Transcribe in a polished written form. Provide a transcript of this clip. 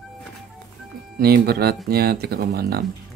Ini beratnya 3,6.